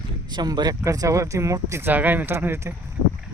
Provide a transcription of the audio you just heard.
100 एकरच्या वरती मोठी जागा आहे मित्रांनो इथे.